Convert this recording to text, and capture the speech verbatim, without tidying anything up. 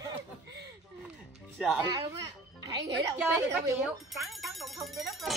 Sợ. Luôn á. Hãy nghĩ là chơi thì có chịu. Cắn cắn đụng thùng đi đất luôn.